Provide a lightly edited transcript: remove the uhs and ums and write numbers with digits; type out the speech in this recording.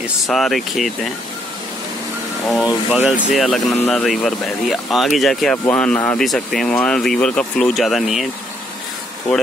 ये सारे खेत हैं और बगल से अलकनंदा रिवर बह रही है। आगे जाके आप वहाँ नहा भी सकते हैं, वहाँ रिवर का फ्लो ज़्यादा नहीं है, थोड़े।